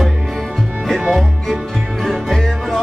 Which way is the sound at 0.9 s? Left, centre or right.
Centre.